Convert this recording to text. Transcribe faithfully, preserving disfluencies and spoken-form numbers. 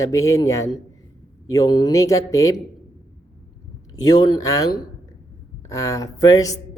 Sabihin yan, yung negative, yun ang uh, first.